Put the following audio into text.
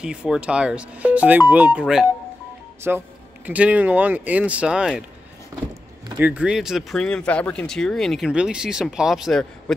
T4 tires, so they will grip. So continuing along inside, you're greeted to the premium fabric interior, and you can really see some pops there with